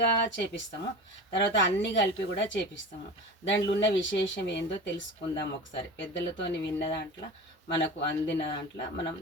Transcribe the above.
చేపిస్తాము, తర్వాత అన్నీ కలిపి కూడా చేపిస్తాము. దాంట్లో ఉన్న విశేషం ఏందో తెలుసుకుందాం ఒకసారి. పెద్దలతోని విన్న దాంట్లో మనకు అందిన దాంట్లో మనం.